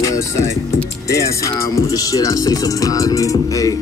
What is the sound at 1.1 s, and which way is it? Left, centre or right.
Music, left.